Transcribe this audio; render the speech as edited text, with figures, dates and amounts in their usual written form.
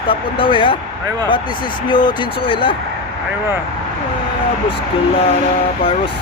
Stop on the way, ha? Aywa. But this is new change oil, ha? Aywa. Ah, Musculara Virus.